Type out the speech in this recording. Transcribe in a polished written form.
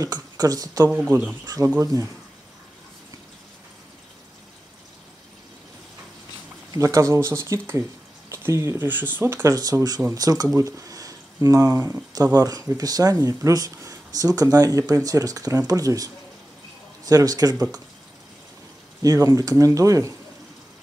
Кажется, того года, прошлогодняя. Заказывал со скидкой. 4600, кажется, вышло. Ссылка будет на товар в описании. Плюс ссылка на EPN сервис, которым я пользуюсь. Сервис кэшбэк. И вам рекомендую.